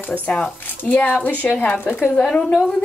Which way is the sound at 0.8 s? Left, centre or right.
Left.